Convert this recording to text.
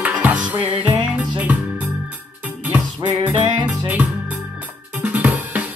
'Cause we're dancing, yes, we're dancing.